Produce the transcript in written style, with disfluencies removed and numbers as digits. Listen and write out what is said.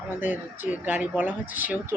আমাদের যে গাড়ি বলা হয়েছে সেও।